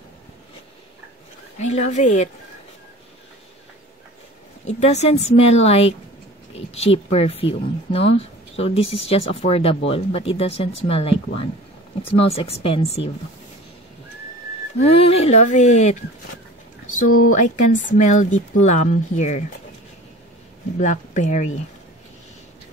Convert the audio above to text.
I love it. It doesn't smell like cheap perfume, no? So this is just affordable, but it doesn't smell like one. It smells expensive. I love it. So I can smell the plum here. The blackberry.